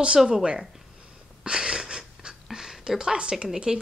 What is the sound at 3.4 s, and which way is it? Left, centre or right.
Speech, right.